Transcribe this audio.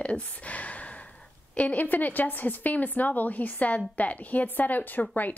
In Infinite Jest, his famous novel, he said that he had set out to write